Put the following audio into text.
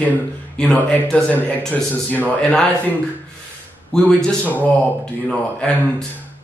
You know, actors and actresses, you know, and I think we were just robbed, you know, and